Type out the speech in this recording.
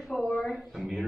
4. Community.